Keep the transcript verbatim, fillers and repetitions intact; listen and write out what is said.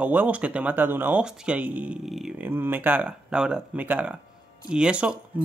Huevos que te mata de una hostia y me caga, la verdad, me caga. Y eso.